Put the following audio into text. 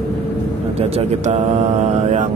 Nanti aja kita yang